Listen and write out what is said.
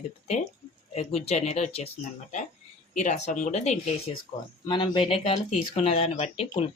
తిప్పితే గుజ్జు అనేది వచ్చేస్తుంది అనమాట. ఈ రసం కూడా దీంట్లో వేసేసుకోవాలి. మనం బెండకాయలు తీసుకున్న దాన్ని బట్టి పులుపు.